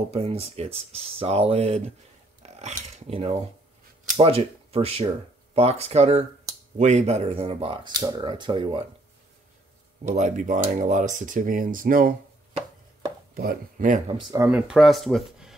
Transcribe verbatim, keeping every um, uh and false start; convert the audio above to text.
Opens, it's solid, you know, budget for sure. Box cutter, way better than a box cutter, I tell you what. Will I be buying a lot of Sitivians? No. But man, I'm, I'm impressed with